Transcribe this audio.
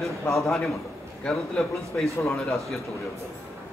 ഒരു പ്രാധാന്യമുണ്ട്. കേരളത്തിൽ എപ്പോഴും സ്പേസ് ഉള്ളതാണ് രാഷ്ട്രീയ സ്റ്റോറികൾക്ക്.